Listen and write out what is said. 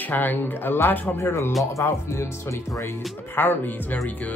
Chang, a lad who I'm hearing a lot about from the under-23s. Apparently he's very good.